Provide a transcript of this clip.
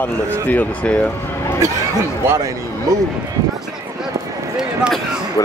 Water looks still as hell. Water ain't even moving.